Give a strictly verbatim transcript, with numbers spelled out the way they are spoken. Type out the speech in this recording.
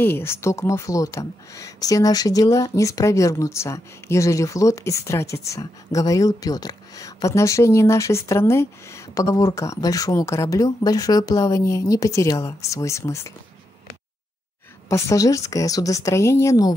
С токмо флотом. «Все наши дела не спровергнутся, ежели флот истратится», — говорил Петр. В отношении нашей страны поговорка «большому кораблю большое плавание» не потеряла свой смысл. Пассажирское судостроение нового.